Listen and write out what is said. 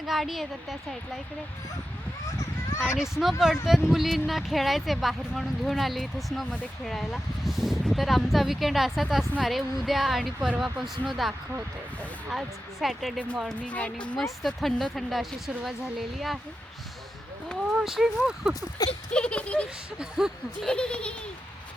गाडी येतात त्या साईडला इकडे आणि स्नो पडतोय. मुलींना खेळायचे बाहेर म्हणून घेऊन आली इथे स्नोमध्ये खेळायला. तर आमचा विकेंड असाच असणार आहे. उद्या आणि परवा पण स्नो दाखवते. तर आज सॅटर्डे मॉर्निंग आणि मस्त थंड थंड अशी सुरुवात झालेली आहे. ओ श्रीमू.